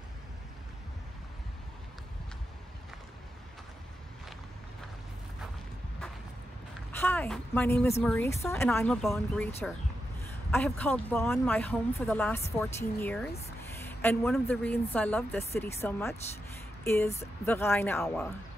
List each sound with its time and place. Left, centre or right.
7.0 s a woman's voice: centre
10.5 s a woman's voice: centre
16.8 s music: centre
17.5 s a woman's voice: centre